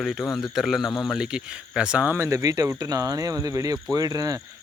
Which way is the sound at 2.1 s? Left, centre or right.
Right.